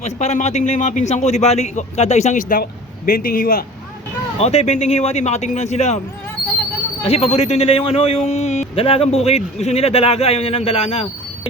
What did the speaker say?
Kasi para makatingin lang yung mga pinsan ko, di bali, kada isang isda, 20 hiwa. O te, 20 hiwa, te, makatingin lang sila. Kasi paborito nila yung ano, yung dalagang bukid. Gusto nila dalaga, ayaw nila ng dalana.